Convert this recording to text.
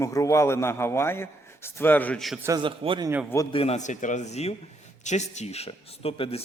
Емігрували на Гаваї, стверджують, що це захворювання в 11 разів частіше, 150.